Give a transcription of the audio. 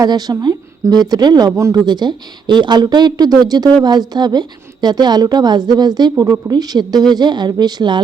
ভাজার সময় ভেতরে লবণ ঢুকে যায়। এই আলুটা একটু ধৈর্য ধরে ভাজতে হবে, যাতে আলুটা ভাজতে ভাজতেই পুরোপুরি সেদ্ধ হয়ে যায় আর বেশ লাল।